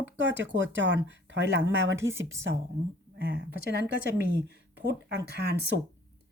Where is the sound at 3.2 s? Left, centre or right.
Right.